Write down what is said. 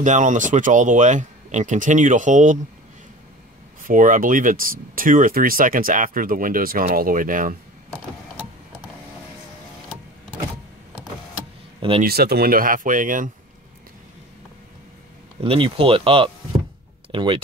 Down on the switch all the way and continue to hold for, I believe it's 2 or 3 seconds after the window's gone all the way down. And then you set the window halfway again. And then you pull it up and wait.